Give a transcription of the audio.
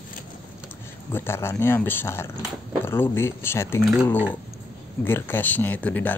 Getarannya besar, perlu di setting dulu gear case-nya itu di dalam.